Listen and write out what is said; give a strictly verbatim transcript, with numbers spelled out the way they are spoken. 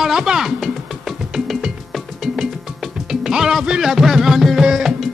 Àràbà. Ara filẹ̀ pẹ̀ mọ́ nílé.